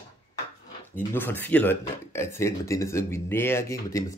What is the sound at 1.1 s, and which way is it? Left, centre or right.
Speech, centre.